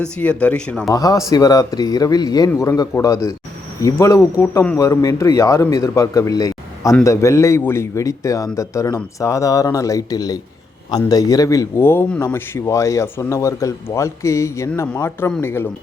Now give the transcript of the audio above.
அதிசய தரிசனம். மகா சிவராத்திரி இரவில் ஏன் உறங்கக்கூடாது? இவ்வளவு கூட்டம் வரும் என்று யாரும் எதிர்பார்க்கவில்லை. அந்த வெள்ளை ஒளி வெடித்த அந்த தருணம் சாதாரண லைட் இல்லை. அந்த இரவில் ஓம் நம சிவாயா சொன்னவர்கள் வாழ்க்கையை என்ன மாற்றம் நிகழும்.